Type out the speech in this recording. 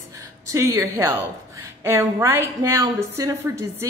To your health. And right now, the Center for Disease